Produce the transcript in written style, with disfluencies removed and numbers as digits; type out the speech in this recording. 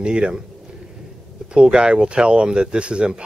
Need them. The pool guy will tell them that this is impossible.